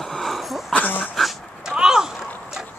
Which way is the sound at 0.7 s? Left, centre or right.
Left.